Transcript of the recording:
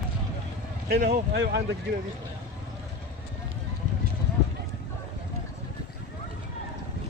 هنا اهو، أيوه عندك الجنينة دي.